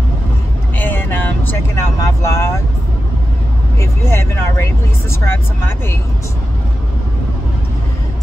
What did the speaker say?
And checking out my vlogs. If you haven't already, please subscribe to my page.